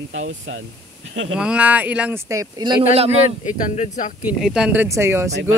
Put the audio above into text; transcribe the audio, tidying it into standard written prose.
1,000. Mga ilang step? Ilan hula mo? 800 sa akin. 800 sa'yo. Siguro.